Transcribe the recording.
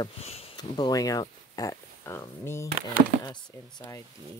Blowing out at me and us inside the